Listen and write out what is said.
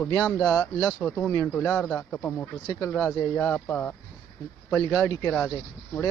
خو بیا هم د 10 8 منټو لار ده، که په موټرسایکل راځئ یا په خپل ګاډي کې راځئ نو.